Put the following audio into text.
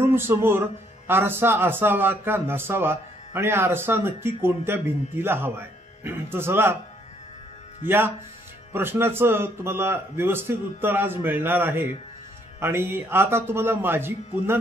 समोर आरसा असावा का नसावा आणि आरसा नक्की कोणत्या भिंतीला हवा आहे? तर चला, या प्रश्नाचं तुम्हाला व्यवस्थित उत्तर आज मिळणार आहे. आणि आता तुम्हाला माझी पुन्हा